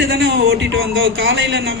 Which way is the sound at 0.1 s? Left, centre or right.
Right.